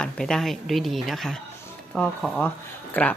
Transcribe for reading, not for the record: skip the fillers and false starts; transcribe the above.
านไปได้ด้วยดีนะคะ ก็ขอกราบ